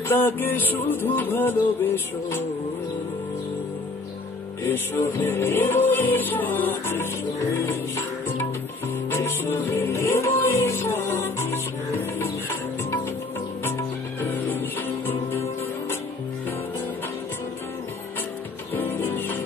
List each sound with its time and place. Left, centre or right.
0.1 s music: left
4.6 s music: left
14.2 s music: left
18.8 s music: left